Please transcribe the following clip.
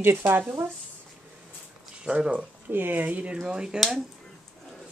You did fabulous. Straight up. Yeah, you did really good.